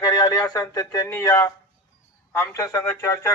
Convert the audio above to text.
आले असेल तर त्यांनी या आमच्या संग चर्चा.